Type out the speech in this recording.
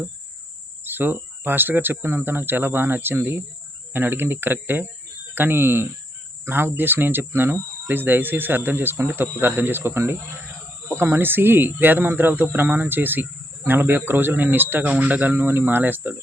So pastor గారు చెప్పిందంతా నాకు చాలా బాగా నచ్చింది. ఆయన అడిగింది కరెక్టే, కానీ నా ఉద్దేశం నేను చెప్తున్నాను, ప్లీజ్ దయచేసి అర్థం చేసుకోండి, తప్పుగా అర్థం చేసుకోకండి. ఒక మనిషి వేద మంత్రాలతో ప్రమాణం చేసి 41 రోజులు నేను నిష్టగా ఉండగలను అని మాలేస్తాడు.